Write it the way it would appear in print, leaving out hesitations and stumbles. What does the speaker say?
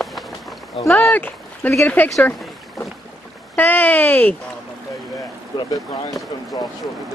Oh, Look! Let me get a picture. Hey! I'll tell you that. But I bet Brian's comes off shortly.